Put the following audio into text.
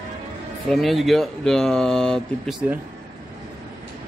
Framenya juga udah tipis ya.